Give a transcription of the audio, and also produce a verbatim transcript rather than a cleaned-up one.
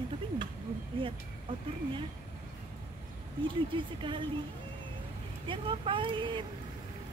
Tapi lihat otternya, ih, lucu sekali. Dia ngapain?